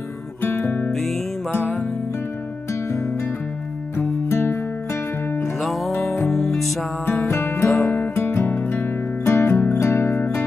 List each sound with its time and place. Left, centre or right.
0.4 s music: left
4.3 s music: left
5.4 s music: centre
7.2 s music: left
7.6 s music: centre
7.9 s music: left